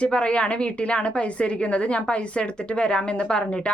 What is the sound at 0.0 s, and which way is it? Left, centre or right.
A woman's voice, centre.